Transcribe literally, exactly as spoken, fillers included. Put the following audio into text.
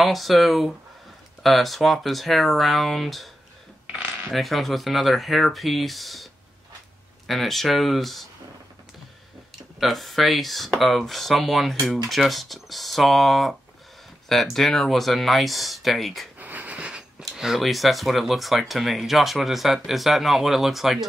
Also, uh, swap his hair around, and it comes with another hair piece, and it shows a face of someone who just saw that dinner was a nice steak. Or at least that's what it looks like to me. Joshua, is that, is that not what it looks like to